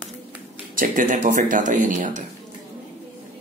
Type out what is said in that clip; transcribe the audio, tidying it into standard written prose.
Check करते हैं perfect आता है या नहीं आता।